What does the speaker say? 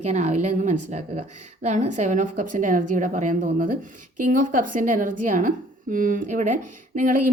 ാവില്ല എന്ന് മനസ്സിലാക്കുക. അതാണ് സെവൻ ഓഫ് കപ്സിന്റെ എനർജി ഇവിടെ പറയാൻ തോന്നുന്നത്. കിങ് ഓഫ് കപ്സിന്റെ എനർജിയാണ് ഇവിടെ നിങ്ങൾ.